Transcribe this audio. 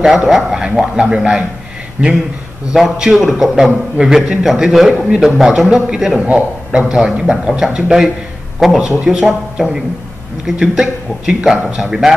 Cáo tội ác ở hải ngoại làm điều này, nhưng do chưa có được cộng đồng người Việt trên toàn thế giới cũng như đồng bào trong nước ký tên ủng hộ, đồng thời những bản cáo trạng trước đây có một số thiếu sót trong những cái chứng tích của chính cả Cộng sản Việt Nam.